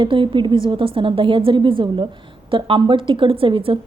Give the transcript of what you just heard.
तो हे पीठ भिजवत असताना दह्यात जरी भिजवलं तर आंबट तिखट चवीचं.